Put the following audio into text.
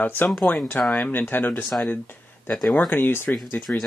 At some point in time, Nintendo decided that they weren't going to use 353s.